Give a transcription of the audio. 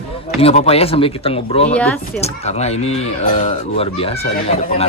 Ini nggak apa-apa ya sambil kita ngobrol. Iya, siap. Karena ini luar biasa nih ada pengalaman.